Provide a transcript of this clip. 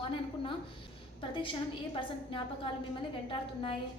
అని అనుకున్న ప్రతి క్షణం ఈ పర్సన్ జ్ఞాపకాలు మిమ్మల్ని వెంటాడుతున్నాయి.